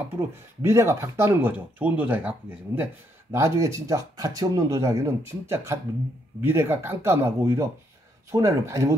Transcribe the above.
앞으로 미래가 밝다는 거죠. 좋은 도자기 갖고 계시면. 근데 나중에 진짜 가치 없는 도자기는 진짜 미래가 깜깜하고 오히려 손해를 많이.